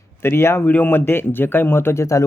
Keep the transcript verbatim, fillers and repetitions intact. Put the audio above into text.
तर या व्हिडिओमध्ये जे काही महत्त्वाचे चालू.